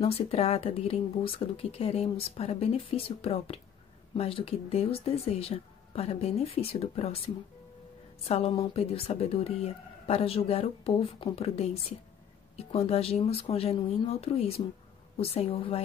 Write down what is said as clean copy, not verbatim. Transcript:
Não se trata de ir em busca do que queremos para benefício próprio, mas do que Deus deseja para benefício do próximo. Salomão pediu sabedoria para julgar o povo com prudência. E quando agimos com genuíno altruísmo, o Senhor vai